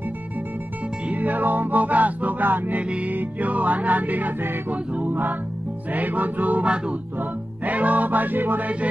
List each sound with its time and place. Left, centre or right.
1.0 s music: right
2.8 s music: right